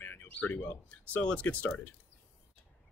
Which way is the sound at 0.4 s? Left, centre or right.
Left.